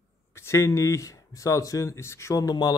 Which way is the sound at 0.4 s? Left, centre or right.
Left.